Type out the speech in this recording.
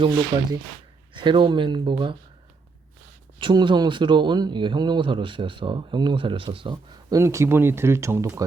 정도까지 새로운 멤버가 충성스러운, 이거 형용사로 쓰였어. 형용사를 썼어. 은 기분이 들 정도까지.